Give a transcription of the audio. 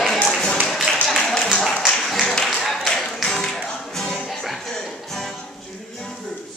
Okay, Junior Groups.